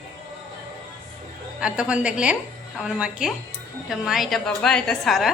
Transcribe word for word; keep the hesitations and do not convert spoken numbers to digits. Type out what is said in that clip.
আর তখন দেখলেন আমার মাকে, এটা মা, এটা বাবা, এটা সারা।